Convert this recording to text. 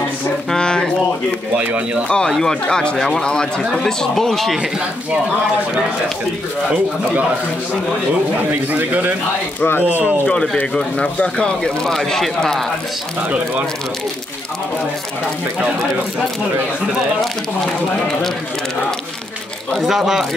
Right. While you're on your last. Oh, you are actually. I want Atlantis, but this is bullshit. Oh, I've got a. Oh, I think this is a good one. Right, this one's got to be a good one. I can't get 5 shit packs. Good one. Is that that?